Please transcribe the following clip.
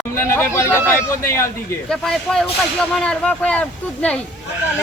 અમને નગરપાલિકા પાઇપો જ નહીં હાલતી કે. કે પાઇપો એવું કશું અમને હાલવા કોઈ આવતું જ નહીં.